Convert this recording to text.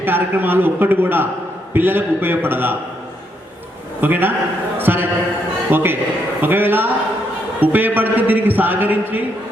కార్యక్రమాలు ఒక్కటి కూడా పిల్లలకు ఉపయోగపడదా? ఓకేనా? సరే, ఓకే. ఒకవేళ ఉపయోగపడితే దీనికి సహకరించి.